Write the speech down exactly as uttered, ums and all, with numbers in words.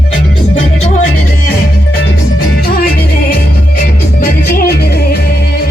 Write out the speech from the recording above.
பதில் போடுறேன், பாடுறேன், பதில் தேடுறேன்.